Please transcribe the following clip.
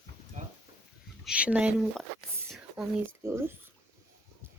Shania Watts. Onu izliyoruz.